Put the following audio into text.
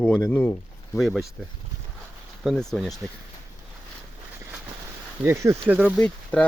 Ну, вибачте, то не соняшник. Якщо щось робити, треба.